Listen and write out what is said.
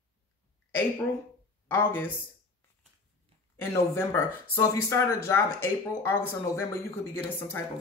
April, August, and November. So if you start a job in April, August, or November, you could be getting some type of